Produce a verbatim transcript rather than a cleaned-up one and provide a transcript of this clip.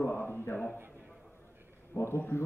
Évidemment. On retrouve toujours.